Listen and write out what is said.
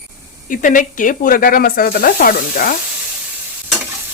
ಇತ್ತೆ ನೆಕ್ಕಿ ಪೂರ ಗರಂ ಮಸಾಲದೆಲ್ಲ ಪಾಡೊನ್ಗ.